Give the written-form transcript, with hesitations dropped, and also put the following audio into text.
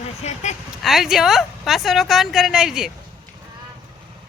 આવજે હો, પાછો રોકાણ કરીને આવજે.